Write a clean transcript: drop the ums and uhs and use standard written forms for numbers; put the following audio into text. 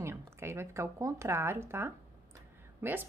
Que aí vai ficar o contrário, tá? Mesmo.